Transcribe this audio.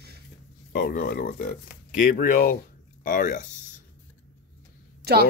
Oh, no, I don't want that. Gabriel Arias. Josh.